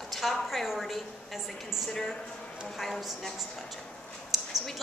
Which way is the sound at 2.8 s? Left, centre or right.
Centre.